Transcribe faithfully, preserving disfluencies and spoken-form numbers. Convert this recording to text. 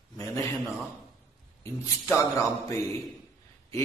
मैंने है ना इंस्टाग्राम पे।